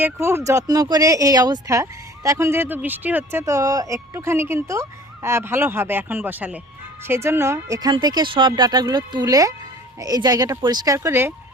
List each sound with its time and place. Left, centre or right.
0.0 s speech: centre